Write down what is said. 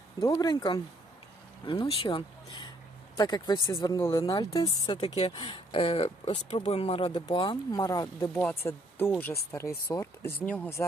Добренько. Ну що, так як ви всі звернули на Альтес, все-таки спробуємо Мара де Буа. Мара де Буа — це дуже старий сорт. З нього зараз.